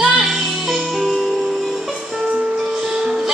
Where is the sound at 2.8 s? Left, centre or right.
Centre.